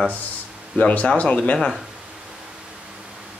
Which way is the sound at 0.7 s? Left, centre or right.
Left.